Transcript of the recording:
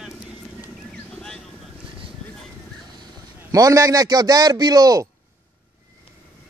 Mondd meg neki a derbiló!